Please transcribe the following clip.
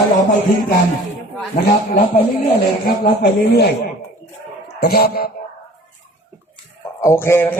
เราไม่ทิ้งกัน นะครับรับไปเรื่อยๆเลยนะครับรับไปเรื่อยๆ นะครับ โอเคนะครับ